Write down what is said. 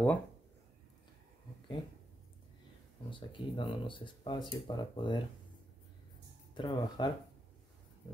Agua. Ok. Vamos aquí dándonos espacio para poder trabajar.